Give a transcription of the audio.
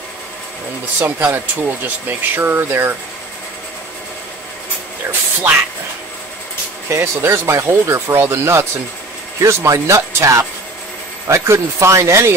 And with some kind of tool, just make sure they're flat. Okay, so there's my holder for all the nuts, and here's my nut tap. I couldn't find any.